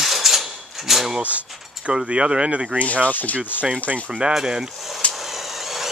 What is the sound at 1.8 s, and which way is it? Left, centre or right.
Speech, right.